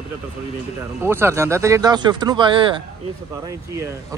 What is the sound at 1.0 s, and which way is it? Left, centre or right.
Speech, centre.